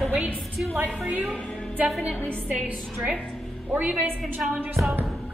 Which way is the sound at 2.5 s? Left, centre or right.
Right.